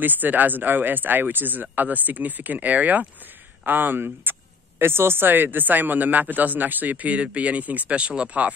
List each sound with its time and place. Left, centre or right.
0.0 s speech: right